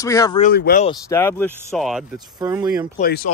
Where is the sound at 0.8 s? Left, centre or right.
Centre.